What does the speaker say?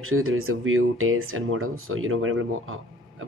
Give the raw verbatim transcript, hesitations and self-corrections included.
There is a view, test, and model. So you know variable uh,